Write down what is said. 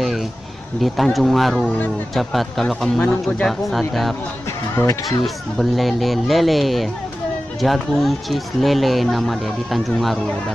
Di Tanjung Aru. Cepat kalau kamu mau cuba, sadap, bercheese, berlele-lele. Jagung cheese lele nama dia di Tanjung Aru.